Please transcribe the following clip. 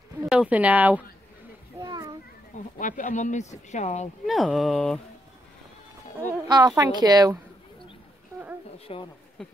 Filthy now. Yeah. Wipe it on Mummy's shawl. No. Oh, thank you. Little shawl.